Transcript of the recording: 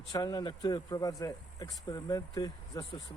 Na której prowadzę eksperymenty zastosowania.